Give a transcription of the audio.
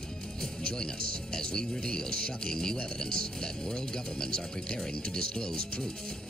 Join us as we reveal shocking new evidence that world governments are preparing to disclose proof.